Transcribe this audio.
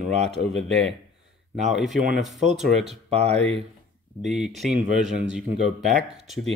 Right over there. Now, if you want to filter it by the clean versions, you can go back to the